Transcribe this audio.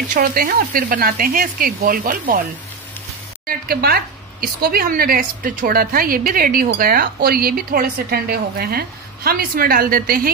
छोड़ते हैं और फिर बनाते हैं इसके गोल गोल बॉल। मिनट के बाद इसको भी हमने रेस्ट छोड़ा था, ये भी रेडी हो गया और ये भी थोड़े से ठंडे हो गए हैं। हम इसमें डाल देते हैं।